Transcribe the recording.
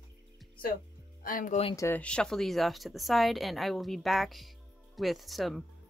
So I'm going to shuffle these off to the side, and I will be back with some